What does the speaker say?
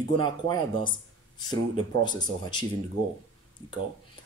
You're going to acquire those through the process of achieving the goal. You go.